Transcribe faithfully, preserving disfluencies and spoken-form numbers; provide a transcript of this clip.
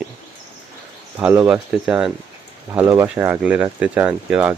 ভালোবাসতে চান, ভালোবাসায় আগলে রাখতে চান, কেউ।